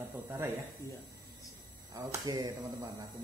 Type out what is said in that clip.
Jakarta Utara ya. Iya. Oke teman-teman, aku.